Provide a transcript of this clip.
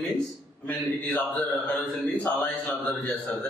Means, I mean, it is observe, corrosion means alloys observe చేస్తారు.